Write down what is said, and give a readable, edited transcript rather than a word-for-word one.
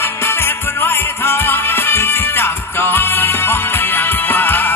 แม่คุณไว้ทองคือที่จับจองสีห้องใจอย่างว่า